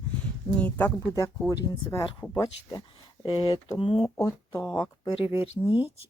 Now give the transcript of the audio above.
Ні, так буде корінь зверху, бачите? Тому отак переверніть.